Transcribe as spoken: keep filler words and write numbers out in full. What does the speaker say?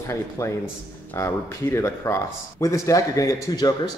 Tiny planes uh, repeated across. With this deck, you're gonna get two jokers.